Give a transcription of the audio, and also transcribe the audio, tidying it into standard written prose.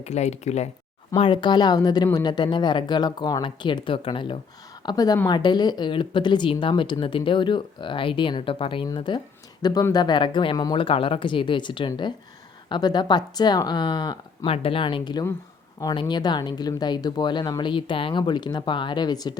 തിരക്കിലായിരിക്കുമല്ലേ? മഴക്കാലം ആവുന്നതിന് മുന്നേ തന്നെ വിറകുകളൊക്കെ ഉണക്കിയെടുത്ത് വെക്കണമല്ലോ. അപ്പോൾ ഇതാ മടൽ എളുപ്പത്തിൽ ചീന്താൻ പറ്റുന്നതിന്റെ ഒരു ഐഡിയ ആണ് കേട്ടോ പറയുന്നത്. ഇതിപ്പം ഇതാ വിറക് എമ്മമോള് കളറൊക്കെ ചെയ്ത് വെച്ചിട്ടുണ്ട്. അപ്പോൾ ഇതാ പച്ച മടലാണെങ്കിലും ഉണങ്ങിയതാണെങ്കിലും ഇതാ ഇതുപോലെ നമ്മൾ ഈ തേങ്ങ പൊളിക്കുന്ന പാര വെച്ചിട്ട്.